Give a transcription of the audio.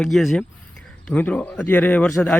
ગયા છે. તો મિત્રો, અત્યારે વરસાદ.